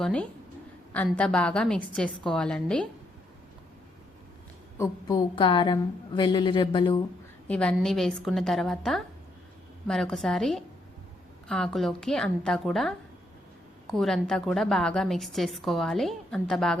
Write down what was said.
అంతా బాగా మిక్స్ చేసుకోవాలండి. ఉప్పు, కారం, వెల్లుల్లి రెబ్బలు ఇవన్నీ వేసుకున్న తర్వాత మరొకసారి ఆకులోకి అంతా కూడా కూరంతా కూడా బాగా మిక్స్ చేసుకోవాలి. అంతా బాగా.